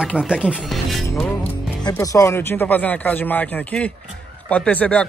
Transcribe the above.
Máquina até que enfim. De novo. Aí, pessoal, o Nilton tá fazendo a casa de máquina aqui. Pode perceber a